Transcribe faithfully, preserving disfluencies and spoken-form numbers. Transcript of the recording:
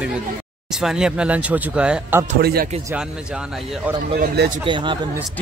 Finally अपना lunch हो चुका है, अब थोड़ी जाके जान में जान आई है और हम लोग अब ले चुके हैं यहाँ पे मिष्टी।